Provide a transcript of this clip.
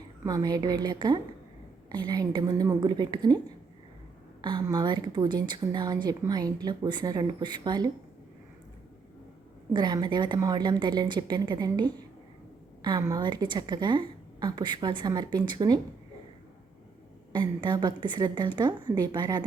మా మేడ వెళ్ళాక ఇలా ఇంటి ముందు ముగ్గులు పెట్టుకుని ఆ అమ్మవారికి పూజించుకుందామని చెప్పి మా ఇంట్లో పూసిన 2 పుష్పాలు, గ్రామదేవత మావుళ్ళమ్మ తల్లి అని చెప్పాను కదండి, ఆ అమ్మవారికి చక్కగా ఆ పుష్పాలు సమర్పించుకుని ఎంతో భక్తి శ్రద్ధలతో దీపారాధన.